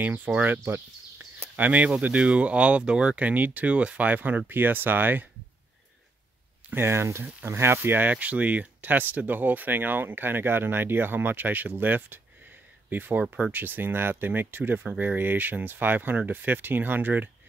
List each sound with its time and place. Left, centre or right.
0.0 s speech: right
6.7 s speech: right